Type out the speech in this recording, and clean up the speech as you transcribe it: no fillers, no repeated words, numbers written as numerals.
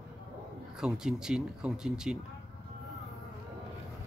099 099.